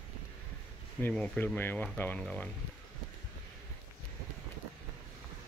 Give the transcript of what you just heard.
Ini mobil mewah kawan-kawan.